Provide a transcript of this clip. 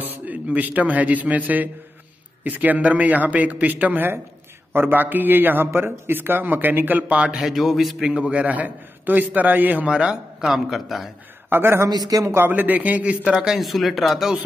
Piston है जिसमें से इसके अंदर में यहाँ पे एक पिस्टन है और बाकी ये यहाँ पर इसका मैकेनिकल पार्ट है जो भी स्प्रिंग वगैरह है। तो इस तरह ये हमारा काम करता है। अगर हम इसके मुकाबले देखें कि इस तरह का इंसुलेटर आता है,